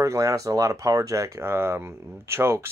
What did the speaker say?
Perfectly honest, in a lot of Powerjack chokes.